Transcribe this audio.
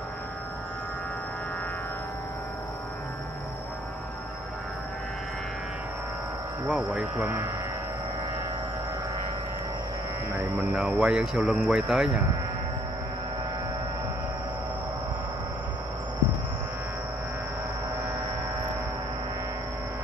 Quá quậy các bạn ơi. Này mình quay ở sau lưng quay tới nha.